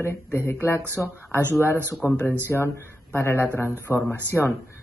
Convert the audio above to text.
Desde CLACSO, ayudar a su comprensión para la transformación.